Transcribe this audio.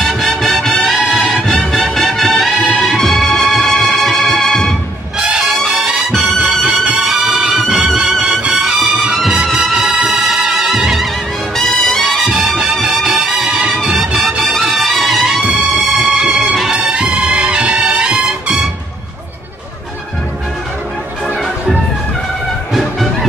(no speech)